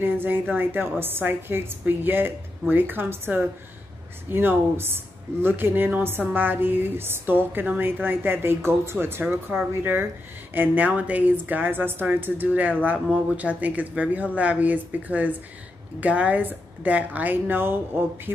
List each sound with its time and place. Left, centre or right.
0.0 s speech: right